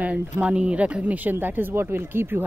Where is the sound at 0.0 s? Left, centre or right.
Centre.